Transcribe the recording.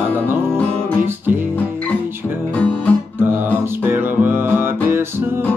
Одно местечко, там сперва песок.